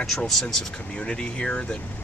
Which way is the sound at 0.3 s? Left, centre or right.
Centre.